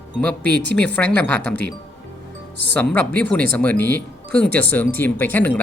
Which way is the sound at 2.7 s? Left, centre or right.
Centre.